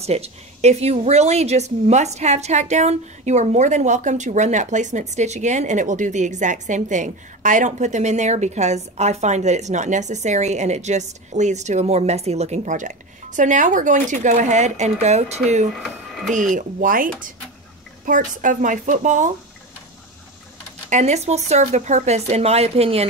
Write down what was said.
Stitch. If you really just must have Tackdown, you are more than welcome to run that placement stitch again and it will do the exact same thing. I don't put them in there because I find that it's not necessary and it just leads to a more messy looking project. So now we're going to go ahead and go to the white parts of my football, and this will serve the purpose, in my opinion,